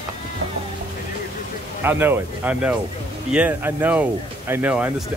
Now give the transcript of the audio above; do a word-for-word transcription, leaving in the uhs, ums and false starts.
I know it. I know. Yeah, I know. I know. I understand.